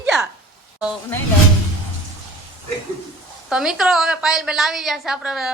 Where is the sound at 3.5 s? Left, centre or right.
Centre.